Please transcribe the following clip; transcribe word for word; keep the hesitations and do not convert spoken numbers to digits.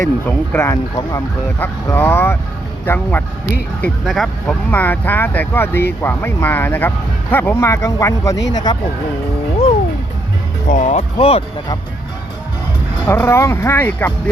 ล่นสงกรานต์ของอำเภอทับคล้อจังหวัดพิจิตรนะครับ ผมมาช้าแต่ก็ดีกว่าไม่มานะครับ ถ้าผมมากลางวันกว่านี้นะครับ โอ้โห ขอโทษนะครับ ร้องไห้กับเดือน